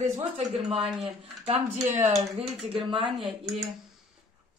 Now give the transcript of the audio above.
Производство Германии. Там, где, видите, Германия и